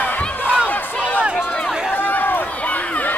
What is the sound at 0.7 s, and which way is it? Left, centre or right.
Battle cry, left.